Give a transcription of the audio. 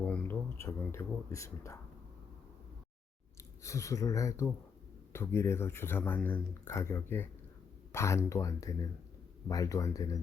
보험도 적용되고 있습니다. 수술을 해도 독일에서 주사 맞는 가격에 반도 안 되는, 말도 안 되는.